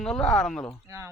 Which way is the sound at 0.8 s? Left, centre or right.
Right.